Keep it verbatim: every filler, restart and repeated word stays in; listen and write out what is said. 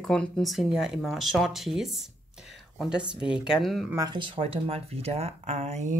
Kunden sind ja immer Shorties und deswegen mache ich heute mal wieder ein.